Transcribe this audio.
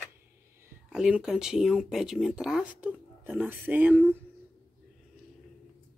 Ali no cantinho é um pé de mentrasto, tá nascendo.